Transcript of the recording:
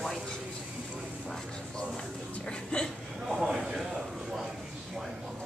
White shoes and black shoes in that picture. Oh my God.